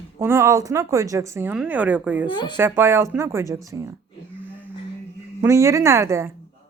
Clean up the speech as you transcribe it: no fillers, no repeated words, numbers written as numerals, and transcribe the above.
Onu altına koyacaksın ya. Onu niye oraya koyuyorsun? Sehpayı altına koyacaksın ya. Bunun yeri nerede?